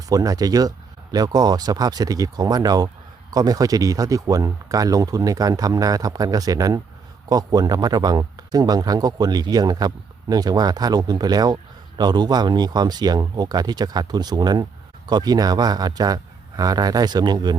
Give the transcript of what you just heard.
ฝนอาจจะเยอะ แล้วก็สภาพเศรษฐกิจของบ้านเราก็ไม่ค่อยจะดีเท่าที่ควร การลงทุนในการทำนาทำการเกษตรนั้น ก็ควรระมัดระวัง ซึ่งบางครั้งก็ควรหลีกเลี่ยงนะครับ เนื่องจากว่าถ้าลงทุนไปแล้ว เรารู้ว่ามันมีความเสี่ยงโอกาสที่จะขาดทุนสูงนั้น ก็พิจารณาว่าอาจจะหารายได้เสริมอย่างอื่น